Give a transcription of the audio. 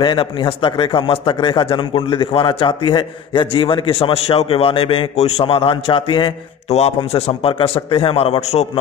बहन अपनी हस्तक रेखा, मस्तक रेखा, जन्म कुंडली दिखवाना चाहती है या जीवन की समस्याओं के बारे में कोई समाधान चाहती हैं तो आप हमसे संपर्क कर सकते हैं। हमारा व्हाट्सएप।